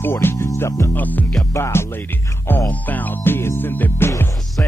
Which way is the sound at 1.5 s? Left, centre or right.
Left.